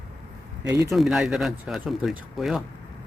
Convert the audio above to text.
예, 이쪽 미나리들은 제가 좀 덜 쳤고요.